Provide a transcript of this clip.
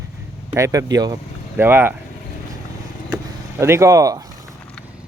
ใช้แป๊บเดียวครับ แต่ว่า ตอนนี้ก็